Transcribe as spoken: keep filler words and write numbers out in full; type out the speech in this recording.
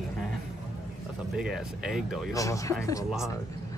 Man. That's a big ass egg though, yo. I ain't gonna lie.